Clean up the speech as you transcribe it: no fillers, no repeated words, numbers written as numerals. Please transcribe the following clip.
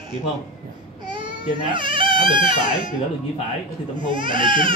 Kịp không? Trên áp lực thất phải trừ áp lực nhĩ phải ở thì tâm thu là 19.